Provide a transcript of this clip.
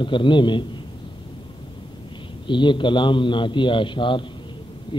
करने में ये कलाम नातिया अशार।